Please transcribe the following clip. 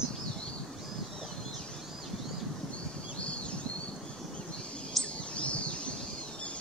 (no speech)